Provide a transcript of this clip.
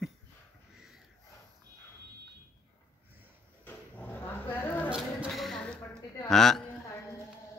हाँ।